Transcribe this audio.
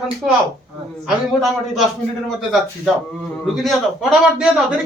এখন শোয়াও, আমি মোটামুটি 10 মিনিটের মধ্যে যাচ্ছি। যাও, রুগী নিয়ে যাও, ফটাফট দিয়ে দাও, দেরি।